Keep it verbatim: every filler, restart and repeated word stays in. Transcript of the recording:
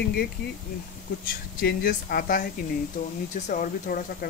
कि कुछ चेंजेस आता है कि नहीं। तो नीचे से और भी थोड़ा सा कर।